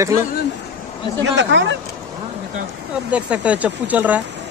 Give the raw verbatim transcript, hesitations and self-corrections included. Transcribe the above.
देख लो, ये दिखाओ ना। अब देख सकते हो चप्पू चल रहा है।